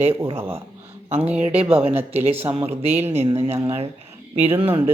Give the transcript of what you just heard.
ഉറവ. അങ്ങയുടെ ഭവനത്തിലെ സമൃദ്ധിയിൽ നിന്ന് ഞങ്ങൾ വിരുന്നുണ്ട്.